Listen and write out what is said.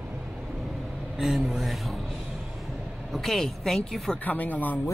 And we're at home. Okay, thank you for coming along with.